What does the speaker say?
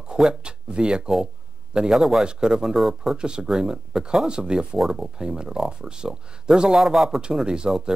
Equipped vehicle than he otherwise could have under a purchase agreement because of the affordable payment it offers. So there's a lot of opportunities out there.